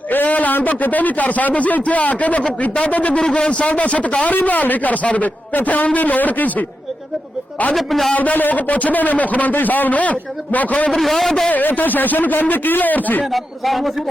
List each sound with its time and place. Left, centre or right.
0.3 s speech: left
3.2 s a man's voice: centre
3.5 s a man's voice: left
7.8 s speech: centre
8.1 s a man's voice: left
10.9 s a man's voice: centre
11.5 s a man's voice: left
13.3 s speech: centre